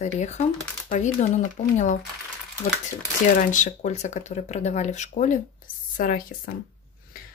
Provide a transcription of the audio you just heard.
Орехом. По виду оно напомнило вот те раньше кольца, которые продавали в школе с арахисом.